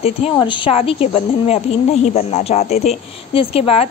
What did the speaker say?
थे और शादी के बंधन में अभी नहीं बनना चाहते थे, जिसके बाद।